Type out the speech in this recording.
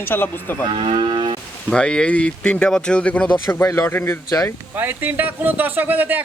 ইনশাল্লাহ বুঝতে পারবে। ভাই, এই তিনটা বাচ্চা যদি কোনো দর্শক ভাই লটে নিতে চায়? ভাই, এই তিনটা কোনো দর্শক ভাই যদি।